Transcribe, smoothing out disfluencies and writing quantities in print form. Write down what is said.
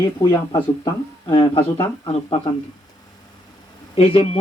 Puyang pasutang anuppakanti. Ei je.